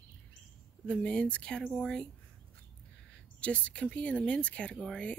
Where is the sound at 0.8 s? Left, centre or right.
Centre.